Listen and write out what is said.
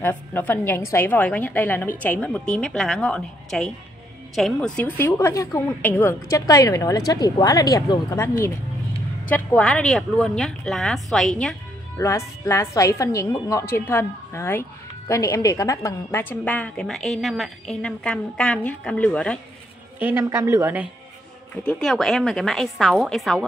Đó, nó phân nhánh xoáy vòi các bác nhé. Đây là nó bị cháy mất một tí mép lá ngọn này, cháy một xíu xíu các bác nhé, không ảnh hưởng chất cây này, phải nói là chất thì quá là đẹp rồi các bác nhìn này. Chất quá là đẹp luôn nhá, lá xoáy nhá, lá xoáy phân nhánh một ngọn trên thân. Đấy. Cây này em để các bác bằng 330 cái mã E5 ạ, E5 cam cam nhá, cam lửa đấy. E5 cam lửa này. Cái tiếp theo của em là cái mã E6, E6.